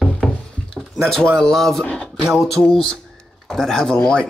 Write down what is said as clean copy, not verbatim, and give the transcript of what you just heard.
That's why I love power tools that have a light.